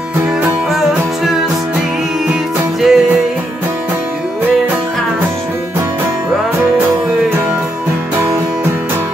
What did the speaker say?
We could both just leave today. You and I should run away.